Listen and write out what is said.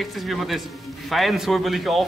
Nächstes werden wir das fein säuberlich.